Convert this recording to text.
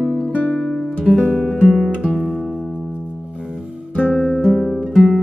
(no speech)